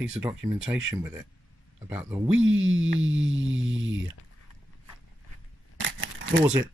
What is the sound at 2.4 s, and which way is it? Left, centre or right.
Speech, right.